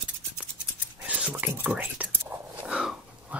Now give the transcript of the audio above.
This is looking great.